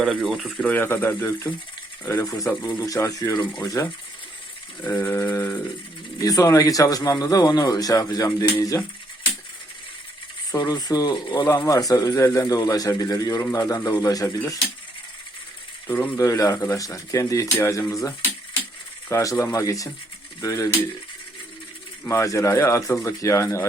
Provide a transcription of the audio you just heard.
Bir 30 kiloya kadar döktüm. Öyle fırsat buldukça açıyorum ocağı. Bir sonraki çalışmamda da onu şey yapacağım, deneyeceğim. Sorusu olan varsa özelden de ulaşabilir, yorumlardan da ulaşabilir. Durum böyle arkadaşlar. Kendi ihtiyacımızı karşılamak için böyle bir maceraya atıldık yani.